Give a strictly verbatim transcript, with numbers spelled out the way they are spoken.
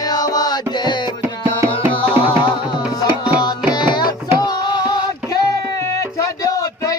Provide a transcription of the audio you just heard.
اوهان جي پڄاڻا۔ زماني اسان کي ڇڏيو اٿئي۔